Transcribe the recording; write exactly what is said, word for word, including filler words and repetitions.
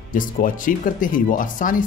जिसको अचीव करते ही वो आसानी।